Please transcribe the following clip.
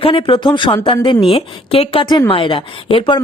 এখানে প্রথম সন্তানদের নিয়ে কেক কাটেন মায়েরা। এরপর।